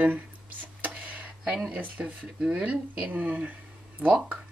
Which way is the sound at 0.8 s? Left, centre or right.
Right.